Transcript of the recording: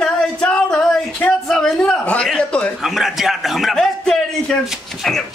है, चाउर है, खेत सब है ना। हां, खेत तो है। हमरा ज्यादा हमरा ए तेरी के।